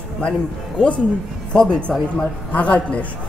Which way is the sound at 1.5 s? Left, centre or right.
Centre.